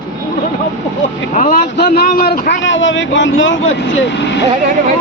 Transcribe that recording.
আমার তো নাম আর থাকা যাবে কোন।